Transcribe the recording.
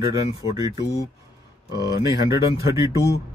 142 नहीं 132।